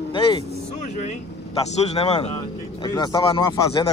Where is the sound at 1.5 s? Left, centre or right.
Centre.